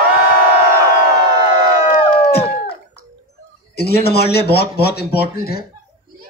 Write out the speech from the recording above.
England हमारे लिए बहुत बहुत इंपॉर्टेंट है।